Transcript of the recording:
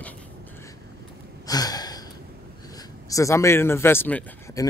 Since I made an investment in